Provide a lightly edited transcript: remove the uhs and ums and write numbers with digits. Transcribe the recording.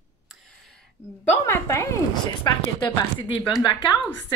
Bon matin! J'espère que tu as passé des bonnes vacances.